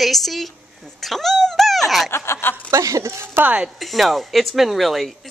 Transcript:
Stacey, come on back. But no, it's been really.